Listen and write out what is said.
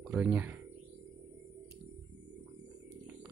Ukurannya.